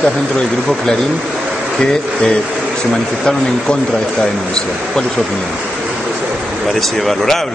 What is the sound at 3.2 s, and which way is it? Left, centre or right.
Speech, centre.